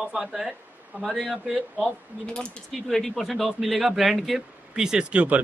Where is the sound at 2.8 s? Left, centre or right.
Centre.